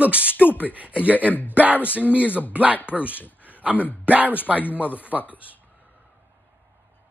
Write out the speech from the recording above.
Look stupid, and you're embarrassing me as a black person. I'm embarrassed by you motherfuckers.